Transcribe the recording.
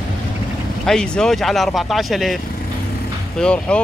اي زوج على 14,000. طيور حب.